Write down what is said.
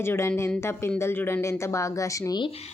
చూడండి ఎంత పిందెలు చూడండి ఎంత బాగా కాసినాయి.